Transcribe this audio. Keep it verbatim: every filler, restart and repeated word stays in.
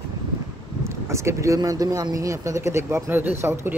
আজকে ভিডিওর মাধ্যমে আমি আপনাদেরকে দেখবো, আপনারা যদি সাউথ কোরিয়া।